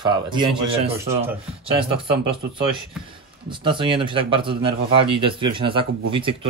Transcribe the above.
Klienci często chcą po prostu coś, na co nie będą się tak bardzo denerwowali, decydują się na zakup głowicy, która